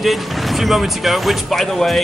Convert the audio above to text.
Did a few moments ago, which, by the way,